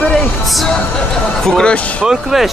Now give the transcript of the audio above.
Bereikt. Voor Crush. Voor Crush.